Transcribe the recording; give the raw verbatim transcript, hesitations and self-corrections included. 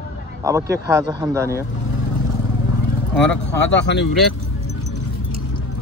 अब के खाजा खान जाने हो? र खाजा खाने ब्रेक।